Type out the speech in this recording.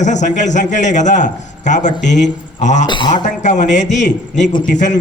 సంకెళ్ళు సంకెళ్ళే కదా. కాబట్టి ఆ ఆటంకం అనేది నీకు టిఫిన్.